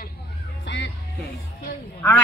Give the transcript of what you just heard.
ស្អាត Okay. All right.